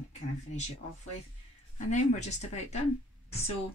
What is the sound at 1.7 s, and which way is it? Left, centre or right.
Speech, left.